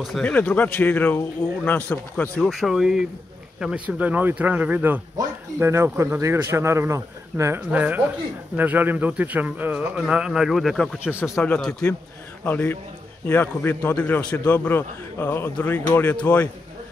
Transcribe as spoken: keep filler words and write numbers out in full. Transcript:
Bila je drugačija igra u, u nastavku kad si ušao i ja mislim da je novi trener video da je neophodno da igraš. Ja naravno ne, ne, ne želim da utičem na, na ljude kako će sastavljati tim, ali je jako bitno, odigrao si dobro, drugi gol je tvoj.